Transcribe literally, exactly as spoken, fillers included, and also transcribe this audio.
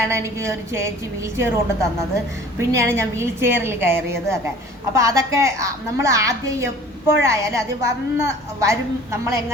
എനിക്ക് ഒരു ചേച്ചി വീൽ ചെയർ കൊണ്ട് തന്നത്. പിന്നെയാണ് ഞാൻ വീൽ ചെയറിൽ കയറിയത് ഒക്കെ. അപ്പോൾ അതൊക്കെ നമ്മൾ ആദ്യം എപ്പോഴായാലും അത് വന്ന് വരും, നമ്മളെങ്ങനെ.